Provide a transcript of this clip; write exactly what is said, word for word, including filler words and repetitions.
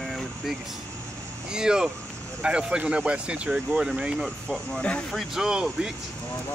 Man, with the biggest. Yeah. I have fucking that boy Century Gordon, man. You know what the fuck going on. Free job, bitch.